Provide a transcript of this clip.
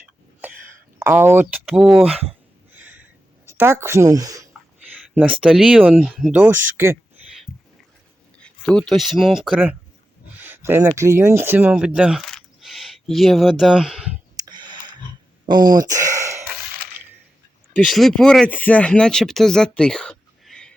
А от по так, ну, на столі он дошки. Тут ось мокре. Та й на клійонці, мабуть, да, є вода. От. Пішли поратися, начебто затих.